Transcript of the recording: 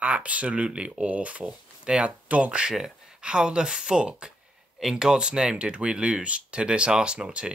Absolutely awful. They are dog shit. How the fuck in God's name did we lose to this Arsenal team?